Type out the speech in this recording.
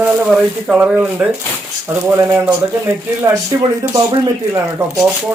നല്ല വെറൈറ്റി കളറുകളുണ്ട്. അതുപോലെ തന്നെ കണ്ടോ, അതൊക്കെ മെറ്റീരിയൽ അടിപൊളി. ഇത് ബബിൾ മെറ്റീരിയൽ ആണ് കേട്ടോ. പോപ്കോൺ.